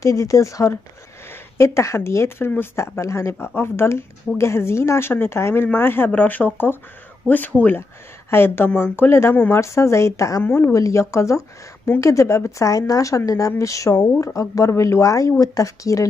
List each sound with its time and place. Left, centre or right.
0.0 s speech: left
3.3 s speech: left
8.3 s speech: left
9.5 s speech: left
13.5 s speech: left